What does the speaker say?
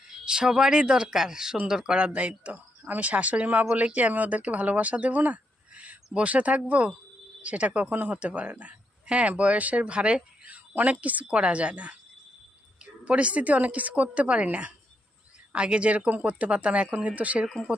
সবারই দরকার সুন্দর করার দায়িত্ব। আমি শাশুড়ি মা বলে কি আমি ওদেরকে ভালোবাসা দেব না, বসে থাকবো? সেটা কখনো হতে পারে না। হ্যাঁ, বয়সের ভারে অনেক কিছু করা যায় না, পরিস্থিতি অনেক কিছু করতে পারি না। আগে যেরকম করতে পারতাম এখন কিন্তু সেরকম।